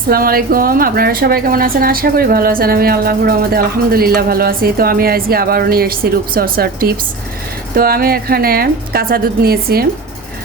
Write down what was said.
আসসালামু আলাইকুম, আপনারা সবাই কেমন আছেন? আশা করি ভালো আছেন। আমি আল্লাহর রহমতে আলহামদুলিল্লাহ ভালো আছি। তো আমি আজকে আবারও নিয়ে এসেছি রূপচর্চার টিপস। তো আমি এখানে কাঁচা দুধ নিয়েছি।